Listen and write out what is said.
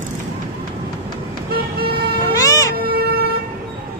Mami.